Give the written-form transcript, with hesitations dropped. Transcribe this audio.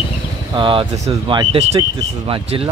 This is my district, this is my jilla.